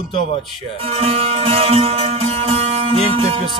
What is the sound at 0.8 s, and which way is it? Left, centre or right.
Music, right.